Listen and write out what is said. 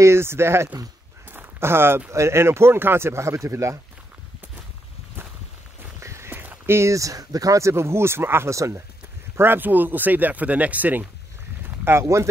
Is that an important concept, is the concept of who is from Ahl Sunnah. Perhaps we'll save that for the next sitting. One thing.